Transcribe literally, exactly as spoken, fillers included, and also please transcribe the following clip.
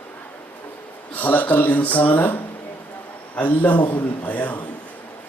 ഖലഖൽ ഇൻസാന അല്ലമഹുൽ ബയാൻ.